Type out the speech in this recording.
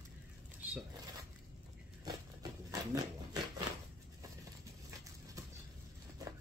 So, I've ordered another one.